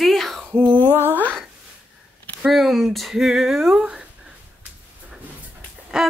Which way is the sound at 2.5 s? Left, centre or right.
Centre.